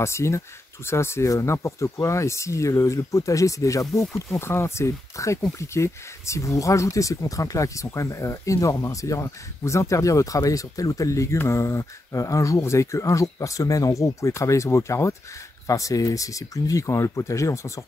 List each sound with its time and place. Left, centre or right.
0.0 s speech: left
15.6 s speech: left